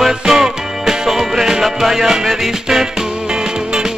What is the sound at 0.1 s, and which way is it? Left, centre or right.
Music, centre.